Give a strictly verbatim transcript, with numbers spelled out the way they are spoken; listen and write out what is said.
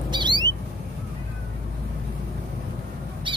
(no speech)